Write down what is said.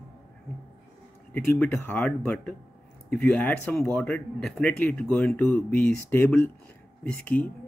Little bit hard, but if you add some water, definitely it's going to be stable whiskey.